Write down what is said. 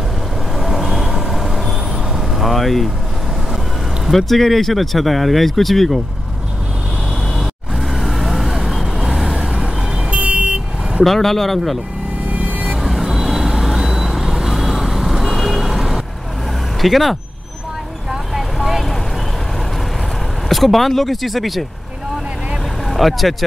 भाई बच्चे का रिएक्शन अच्छा था यार गाइस, कुछ भी कहो। उठा लो, उठा लो, आराम से उठा लो, ठीक है ना। इसको बांध लो किस चीज़ से पीछे। अच्छा अच्छा।